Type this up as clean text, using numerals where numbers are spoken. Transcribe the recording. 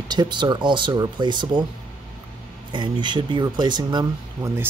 Tips are also replaceable, and you should be replacing them when they